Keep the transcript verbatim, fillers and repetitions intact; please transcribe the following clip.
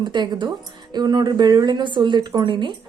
ತೆಗೆದು. ಇವು ನೋಡ್ರಿ, ಬೆಳ್ಳುಳ್ಳಿನೂ ಸುಲ್ದು ಇಟ್ಕೊಂಡಿನಿ.